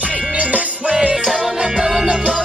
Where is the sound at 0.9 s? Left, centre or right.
Right.